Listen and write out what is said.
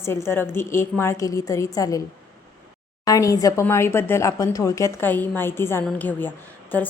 असेल तर अगदी एक माळ केली तरी चालेल. आणि जपमाळीबद्दल आपण थोडक्यात काही माहिती जाणून घेऊया. तर.